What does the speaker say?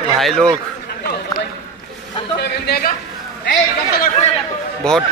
भाई लोग बहुत।